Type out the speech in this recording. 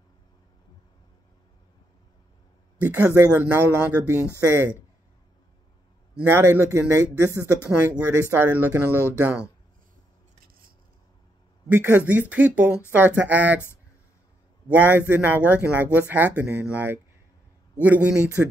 Because they were no longer being fed. Now they looking, this is the point where they started looking a little dumb. Because these people start to ask, why is it not working? Like, what's happening? Like, what do we need to